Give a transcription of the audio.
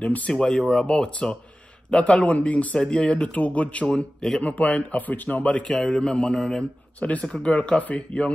Them see what you were about. So that alone being said, yeah, you do two good tune. You get my point? Of which nobody can remember none of them. So this little girl, Koffee, young.